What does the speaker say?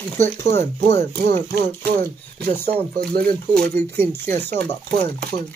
Prime, prime, prime, prime, prime. There's a song for Liverpool. Every can sing a song about prime, prime.